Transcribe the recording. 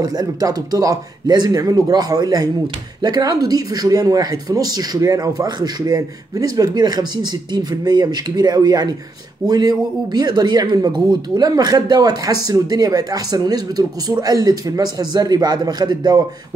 القلب بتاعته بتضعف، لازم نعمل له جراحه والا هيموت. لكن عنده ضيق في شريان واحد، في نص الشريان أو في آخر الشريان بنسبة كبيرة 50 60%، مش كبيرة قوي يعني، وبيقدر يعمل مجهود، ولما خد دواء اتحسن والدنيا بقت أحسن، ونسبه القصور قلت في المسح الذري بعد ما خد الدواء.